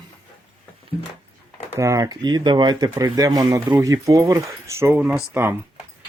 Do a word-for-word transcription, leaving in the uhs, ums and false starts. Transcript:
Так, і давайте пройдемо на другий поверх. Що у нас там?